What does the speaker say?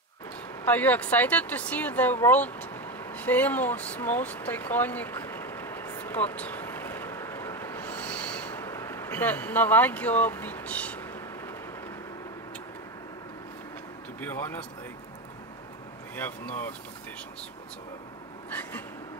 Are you excited to see the world famous, most iconic spot? The Navagio Beach. To be honest, I have no expectations whatsoever.